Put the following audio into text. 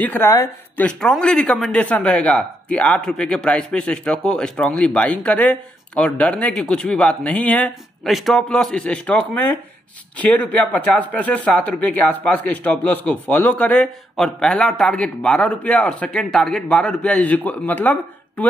दिख रहा है। तो स्ट्रांगली रिकमेंडेशन रहेगा कि 8 रुपये के प्राइस पे इस स्टॉक को स्ट्रांगली बाइंग करे और डरने की कुछ भी बात नहीं है। स्टॉप लॉस इस स्टॉक में 6 रुपया 50 पैसे 7 रुपये के आसपास के स्टॉप लॉस को फॉलो करे और पहला टारगेट 12 रुपया और सेकेंड टारगेट 12 रुपया मतलब।